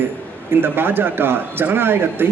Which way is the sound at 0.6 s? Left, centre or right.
Right.